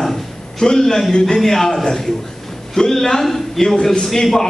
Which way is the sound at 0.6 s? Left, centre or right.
Centre.